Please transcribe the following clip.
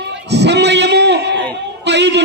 సమయము 5.